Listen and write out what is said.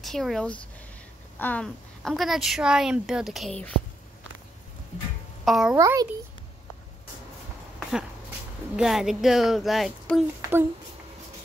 Materials. I'm gonna try and build a cave. Alrighty. Huh. Gotta go like boom, boom.